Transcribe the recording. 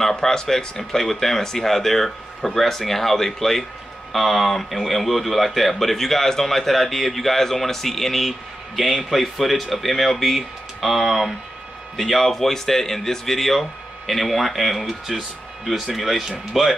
Our prospects and play with them and see how they're progressing and how they play. And we'll do it like that. But if you guys don't like that idea, if you guys don't want to see any gameplay footage of MLB, then y'all voice that in this video, and we just do a simulation. But